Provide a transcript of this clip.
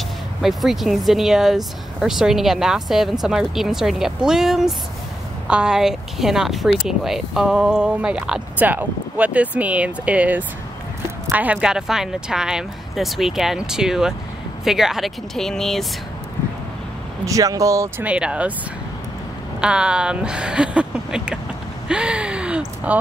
My freaking zinnias are starting to get massive and some are even starting to get blooms. I cannot freaking wait. Oh my God. So what this means is I have got to find the time this weekend to figure out how to contain these jungle tomatoes. Oh my God.